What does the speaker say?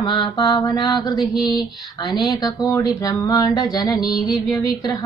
पावनाकृतिः अनेककोटि ब्रह्माण्ड जननी दिव्यविग्रह।